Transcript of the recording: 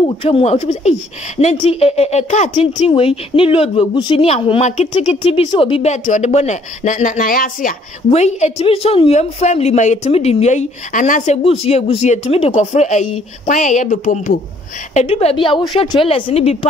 Wotwa mu a, wotumi sɛ, ei, na nti kaa tenten wei ne load wagu so ne ahoma ketekete bi sɛ obi bɛɛte ɔde bɔ na yɛ ase a, wei ɛtumi sɔ nnua mu family ma yɛtumi de nnua yi anaasɛ goods yɛ egu so yɛtumi de kɔforo ayi kwan a ɛyɛ bepɔ mpo. Edu baabi a wohwɛ trailers ne bi pa.